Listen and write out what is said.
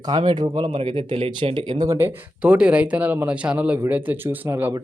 Comment రూపంలో మనకైతే తెలియచేయండి. ఎందుకంటే తోటి రైతన్నలు మన ఛానల్లో వీడియో అయితే చూస్తున్నారు కాబట్టి.